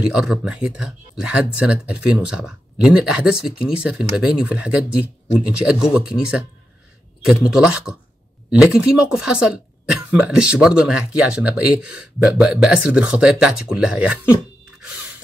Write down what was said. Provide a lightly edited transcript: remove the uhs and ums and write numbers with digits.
يقرب ناحيتها لحد سنة 2007، لأن الأحداث في الكنيسة في المباني وفي الحاجات دي والانشاءات جوه الكنيسة كانت متلاحقه. لكن في موقف حصل معلش برضه أنا هحكيه عشان ابقى إيه بأسرد الخطايا بتاعتي كلها يعني.